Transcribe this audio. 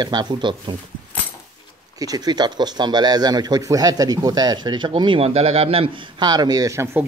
Már futottunk. Kicsit vitatkoztam vele ezen, hogy hetedik volt első, és akkor mi van, de legalább nem 3 évesen fog.